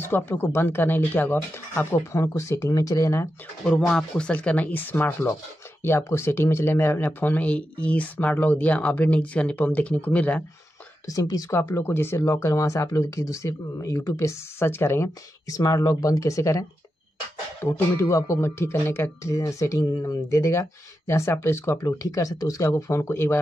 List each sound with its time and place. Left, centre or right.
0.0 s speech: left
2.7 s speech: left
3.6 s speech: centre
11.1 s speech: left
11.5 s speech: left
15.4 s speech: left
17.6 s speech: left
18.1 s speech: left
19.8 s speech: left
20.2 s speech: left
21.7 s speech: left